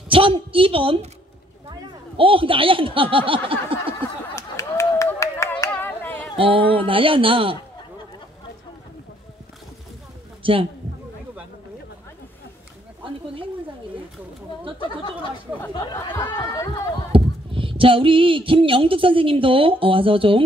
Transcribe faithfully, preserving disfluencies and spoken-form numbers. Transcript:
천이 번. 어, 나야, 나. 어, 나야, 나. 자. 아니, 그건 행운상이네. 저쪽, 저쪽으로 가시면 돼요. 자, 우리 김영득 선생님도 와서 좀.